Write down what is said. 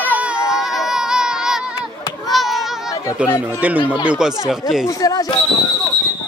Tata nano te elongi mabe lokola cercueil.